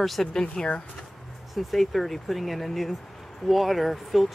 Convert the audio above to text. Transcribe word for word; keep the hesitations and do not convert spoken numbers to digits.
Have been here since eight thirty putting in a new water filter.